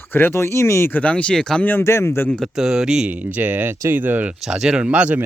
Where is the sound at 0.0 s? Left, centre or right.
Left.